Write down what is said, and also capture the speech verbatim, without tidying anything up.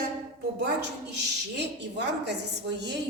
Побачу іще Іванка зі своєю.